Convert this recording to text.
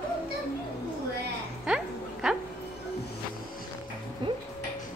Huh? Come.